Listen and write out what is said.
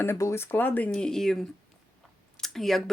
Були складені і якби.